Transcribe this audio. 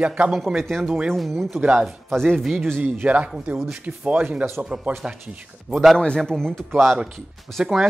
E acabam cometendo um erro muito grave: fazer vídeos e gerar conteúdos que fogem da sua proposta artística. Vou dar um exemplo muito claro aqui. Você conhece